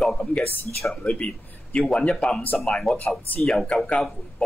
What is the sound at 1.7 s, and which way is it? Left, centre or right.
Speech, centre.